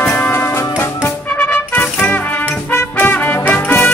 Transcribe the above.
(no speech)